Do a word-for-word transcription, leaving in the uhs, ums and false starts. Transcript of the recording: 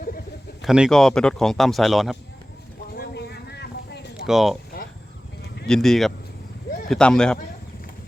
คันนี้ก็เป็นรถของตั้มสายร้อนครับ ก็ ยินดีกับ พี่ตั้มเลยครับ